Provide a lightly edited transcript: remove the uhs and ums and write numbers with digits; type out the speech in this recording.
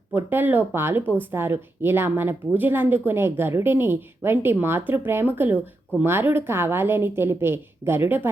పుట్టల్లో పాలు పోస్తారు. ఇలా మన పూజలు అందుకునే గరుడిని వంటి మాతృప్రేమికులు కుమారుడు కావాలని తెలిపే గరుడ.